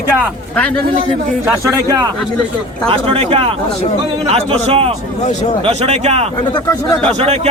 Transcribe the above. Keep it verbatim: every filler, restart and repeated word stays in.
টাকা, সাতশো টাকা, আটশো টাকা, আটশো, দশশো টাকা, দশশো টাকা।